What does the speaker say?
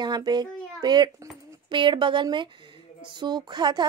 यहाँ पे पेड़ बगल में सूखा था।